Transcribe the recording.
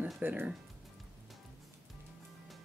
Thinner.